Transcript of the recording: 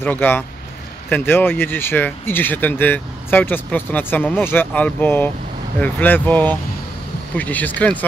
Droga tędy, o, idzie się tędy cały czas prosto nad samo morze, albo w lewo, później się skręca.